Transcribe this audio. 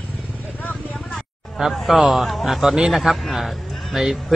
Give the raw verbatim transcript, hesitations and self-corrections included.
ครับก็อ่าตอนนี้นะครับอ่าในพื้น